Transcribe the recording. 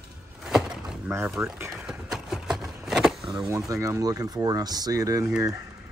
Maverick. I know one thing I'm looking for, and I see it in here.